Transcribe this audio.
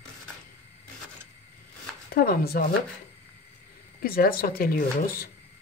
Tavamızı alıp güzel soteliyoruz.